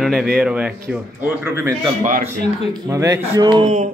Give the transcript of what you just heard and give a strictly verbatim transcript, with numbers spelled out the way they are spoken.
Non è vero, vecchio. Oltre ovviamente al parking. Ma vecchio!